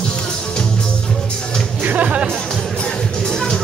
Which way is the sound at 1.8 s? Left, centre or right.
Right.